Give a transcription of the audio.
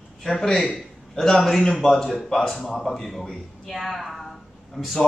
Siyempre, nadami rin yung budget para sa mga pag-giveaway. Yeah. I'm so